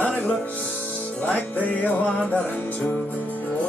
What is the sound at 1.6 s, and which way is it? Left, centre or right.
Music, left.